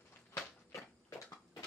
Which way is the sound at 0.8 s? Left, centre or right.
Left.